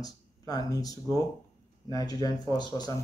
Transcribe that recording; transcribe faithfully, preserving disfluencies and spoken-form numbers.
Plant needs to grow, nitrogen, phosphorus, and